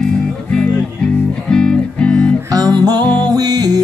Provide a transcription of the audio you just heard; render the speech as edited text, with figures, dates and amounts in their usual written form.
I'm always.